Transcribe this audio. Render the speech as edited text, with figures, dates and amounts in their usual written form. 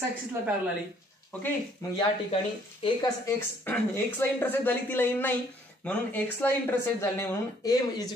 ॲक्सिसला parallel आली. Okay, मग या ठिकाणी एक एक्सला इंटरसेप्ट झाली ती लाईन नाही, म्हणून एक्सला इंटरसेप्ट झाली नाही, म्हणून एम is.